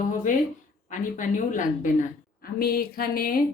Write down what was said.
হবে, পানি পানিও লাগবে না। আমি এখানে